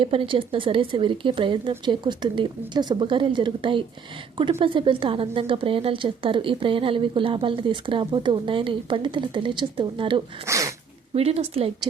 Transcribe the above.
ఏ పని చేసినా సరే వీరికి ప్రయోజనం చేకూరుతుంది. ఇంట్లో శుభకార్యాలు జరుగుతాయి. కుటుంబ సభ్యులతో ఆనందంగా ప్రయాణాలు చేస్తారు. ఈ ప్రయాణాలు మీకు లాభాలను తీసుకురాబోతూ ఉన్నాయని పండితులు తెలియజేస్తూ ఉన్నారు. వీడియో నచ్చితే లైక్.